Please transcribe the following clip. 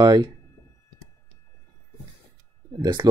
The slope.